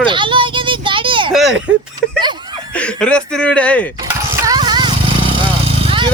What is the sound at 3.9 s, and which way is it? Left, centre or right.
Vehicle, centre.